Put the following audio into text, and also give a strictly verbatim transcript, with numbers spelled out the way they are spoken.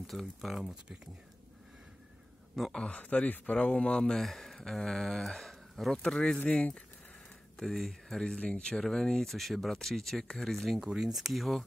To vypadá moc pěkně. No a tady vpravo máme eh, Roter Riesling, tedy Riesling červený, což je bratříček Rieslinku rýnskýho.